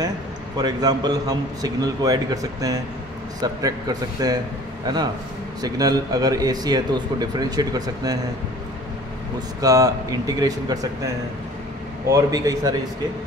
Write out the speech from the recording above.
हैं। For example हम signal को ऐड कर सकते हैं, सब्ट्रैक्ट कर सकते हैं, है ना। सिग्नल अगर एसी है तो उसको डिफरेंशिएट कर सकते हैं, उसका इंटीग्रेशन कर सकते हैं, और भी कई सारे इसके।